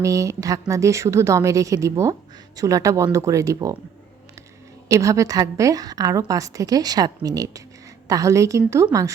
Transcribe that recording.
আমি ঢাকনা দিয়ে শুধু দমে রেখে দিব, চুলাটা বন্ধ করে দিব। এভাবে থাকবে আরও 5 থেকে 7 মিনিট, তাহলেই কিন্তু মাংস।